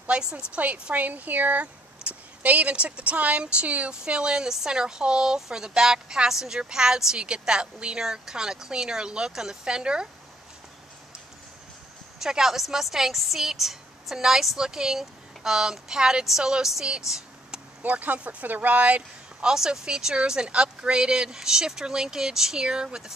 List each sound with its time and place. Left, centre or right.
0.2 s speech: centre
0.8 s speech: right
3.9 s speech: centre
12.2 s speech: centre
17.8 s speech: right
19.4 s speech: centre